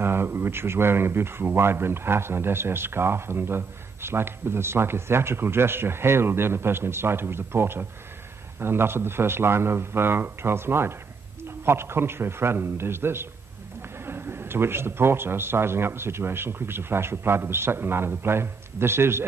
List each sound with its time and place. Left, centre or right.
0.0 s speech: right